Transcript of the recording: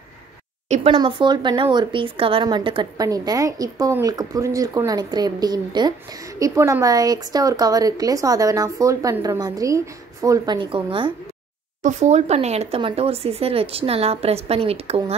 இப்போ நம்ம ஃபோல்ட் பண்ண ஒரு பீஸ் கவரை மட்டும் கட் பண்ணிட்டேன். இப்போ உங்களுக்கு புரிஞ்சிருக்கும்னு நினைக்கிறேன் எப்படின்ட்டு. இப்போ நம்ம எக்ஸ்ட்ரா ஒரு கவர் இருக்குல்ல, ஸோ அதை நான் ஃபோல்ட் பண்ணுற மாதிரி ஃபோல்ட் பண்ணிக்கோங்க. இப்போ ஃபோல்ட் பண்ண இடத்த மட்டும் ஒரு சிசர் வச்சு நல்லா ப்ரெஸ் பண்ணி விட்டுக்கோங்க.